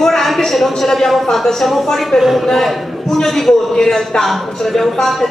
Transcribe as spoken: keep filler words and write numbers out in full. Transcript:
Anche se non ce l'abbiamo fatta, siamo fuori per un pugno di voti in realtà, non ce l'abbiamo fatta.